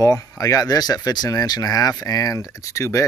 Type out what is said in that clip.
Well, I got this that fits in an inch and a half, and it's too big.